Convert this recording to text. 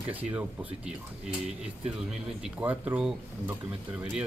Que ha sido positivo. Este 2024, lo que me atrevería